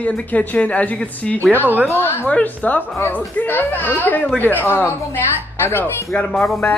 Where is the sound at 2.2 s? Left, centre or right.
Left.